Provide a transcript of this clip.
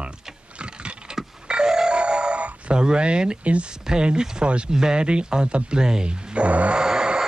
The rain in Spain falls mainly on the plain.